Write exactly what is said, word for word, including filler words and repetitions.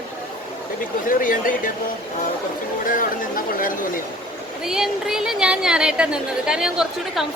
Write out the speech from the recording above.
Big ബോസിൽ re entry കിട്ടിയപ്പോൾ കുറച്ചും കൂടെ അവിടെ നിന്നാൽ കൊള്ളാമെന്ന് തോന്നി. റീ എൻട്രിയിൽ ഞാൻ ഞാനായിട്ടാണ് നിന്നത്, കാരണം ഞാൻ കുറച്ചുകൂടി.